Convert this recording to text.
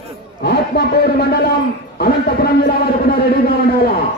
ఆత్మకూరు మండలం అనంతపురం జిల్లా వారు కూడా రెడీగా ఉండాలా.